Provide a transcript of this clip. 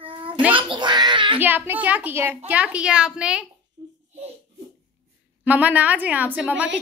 नहीं, ये आपने क्या किया है? क्या किया है आपने? मम्मा ना आ जाए आपसे, मम्मा की।